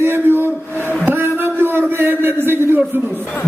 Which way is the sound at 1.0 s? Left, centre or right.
Right.